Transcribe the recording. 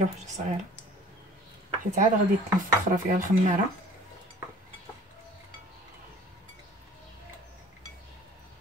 حاجة صغيرة حيت عاد غادي تنفخ راه فيها الخماره.